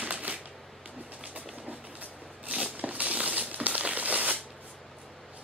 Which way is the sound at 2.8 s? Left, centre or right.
Right.